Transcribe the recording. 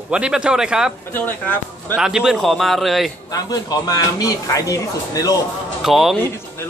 วันนี้ battle อะไรครับ battle เลยครับ ตามที่เพื่อนขอมาเลย ตามเพื่อนขอมามีดขายดีที่สุดในโลก ของ ดีที่สุดใน